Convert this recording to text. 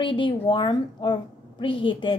Already warm or preheated.